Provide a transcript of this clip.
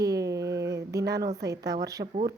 ದಿನಾನೂ ಸಹಿತ ವರ್ಷ ಪೂರ್ತಿ.